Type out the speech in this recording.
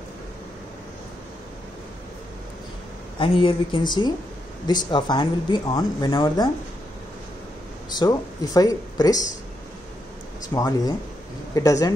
And here we can see this fan will be on whenever the, so if I press small a, it doesn't.